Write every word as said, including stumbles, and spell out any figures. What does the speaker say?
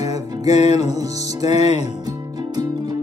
Afghanistan.